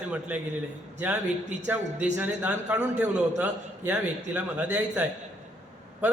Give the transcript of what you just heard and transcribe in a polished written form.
म्हटल्या गेलेले आहे. ज्या व्यक्तीच्या उद्देशाने दान काढून ठेवलं होतं, या व्यक्तीला मला द्यायचं आहे.